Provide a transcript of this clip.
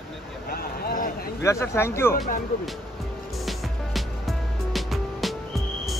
Virat sir thank you.